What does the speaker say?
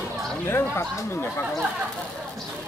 เนี่ยผักมันหนึ่งเนี่ยผัก